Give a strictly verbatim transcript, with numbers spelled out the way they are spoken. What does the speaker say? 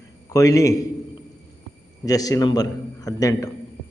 Kohli Jersey number ಹದಿನೆಂಟು.